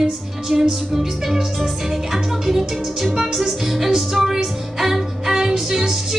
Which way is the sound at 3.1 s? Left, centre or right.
Centre.